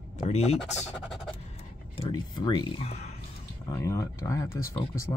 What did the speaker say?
38, 33. You know what? Do I have this focus lock?